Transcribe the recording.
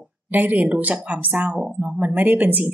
ได้เรียนรู้จากความเศร้าเนาะมันไม่ได้เป็นสิ่ง